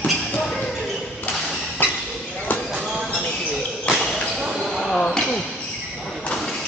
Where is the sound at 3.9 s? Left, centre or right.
Centre.